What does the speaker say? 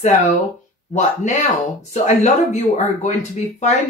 So what now? So a lot of you are going to be finding